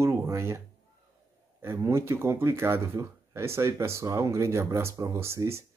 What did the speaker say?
Uruanha. É muito complicado, viu? É isso aí, pessoal. Um grande abraço para vocês.